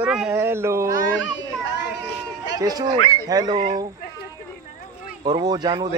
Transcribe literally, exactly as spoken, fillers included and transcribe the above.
Hello cashew, hello. और वो जानू।